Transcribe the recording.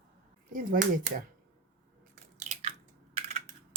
І 2 яйця.